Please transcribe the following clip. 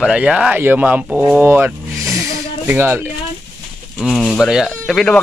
Baraya, ya ampun. Tinggal baraya. Tapi domba.